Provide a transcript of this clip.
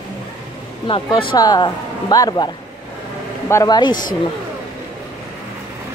Una cosa bárbara, barbarísima.